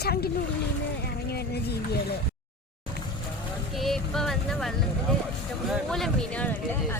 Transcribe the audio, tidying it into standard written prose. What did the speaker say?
ടാങ്കിന്റെ ഉള്ളിൽ നിന്ന് ഇറങ്ങി വരുന്ന ജീവികൾ. ഓക്കെ, ഇപ്പൊ വന്ന വെള്ളത്തിൽ ഇഷ്ടംപോലെ മീനുകളുണ്ട്.